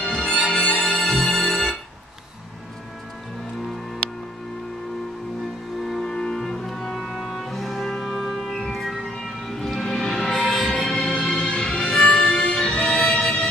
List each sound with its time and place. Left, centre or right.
0.0 s music: centre
5.9 s music: centre